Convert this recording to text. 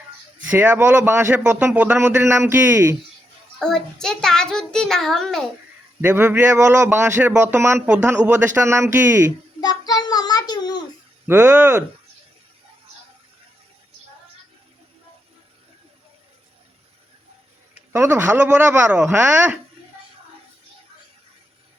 শ্রেয়া, বলো, বাংলাদেশের প্রথম প্রধানমন্ত্রীর নাম কি? হচ্ছে তাজউদ্দিন আহমেদ। দেবপ্রিয়া, বলো, বাংলাদেশের বর্তমান প্রধান উপদেষ্টার নাম কি? ডক্টর মোহাম্মদ ইউনূস। গুড। তোমরা তো ভালো পড়া পারো, হ্যাঁ।